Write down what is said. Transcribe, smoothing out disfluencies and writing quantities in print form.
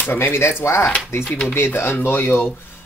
So maybe that's why these people did the unloyal.